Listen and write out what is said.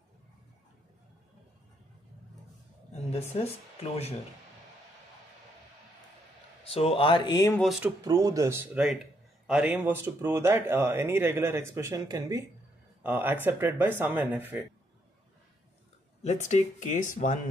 And this is closure. So our aim was to prove this, right? Our aim was to prove that any regular expression can be accepted by some NFA. Let's take case 1.